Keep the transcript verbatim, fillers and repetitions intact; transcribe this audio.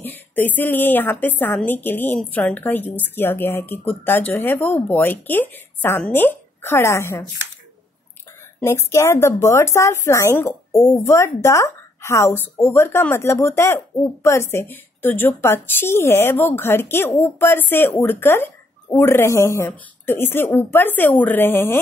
तो इसीलिए यहाँ पे सामने के लिए इन फ्रंट का यूज किया गया है कि कुत्ता जो है वो बॉय के सामने खड़ा है। नेक्स्ट क्या है, the birds are flying over the house. Over का मतलब होता है ऊपर से, तो जो पक्षी है वो घर के ऊपर से उड़कर उड़ रहे हैं, तो इसलिए ऊपर से उड़ रहे हैं।